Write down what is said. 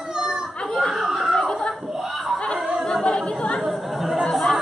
Adik, nggak boleh gitu ah. Nggak boleh gitu ah.